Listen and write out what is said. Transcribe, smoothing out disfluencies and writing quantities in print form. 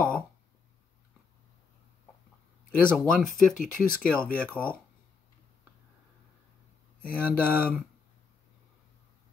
It is a 1/52 scale vehicle. And